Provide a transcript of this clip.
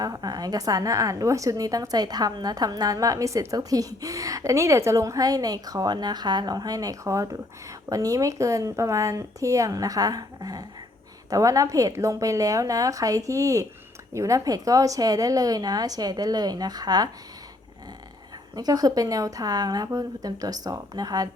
เอกสารน่าอ่านด้วยชุดนี้ตั้งใจทำนะทำนานมากไม่เสร็จสักที และนี่เดี๋ยวจะลงให้ในคอร์สนะคะลองให้ในคอร์สดูวันนี้ไม่เกินประมาณเที่ยงนะคะ แต่ว่าหน้าเพจลงไปแล้วนะ ใครที่อยู่หน้าเพจก็แชร์ได้เลยนะ แชร์ได้เลยนะคะ นี่ก็คือเป็นแนวทางนะเพื่อเตรียมตรวจสอบนะคะ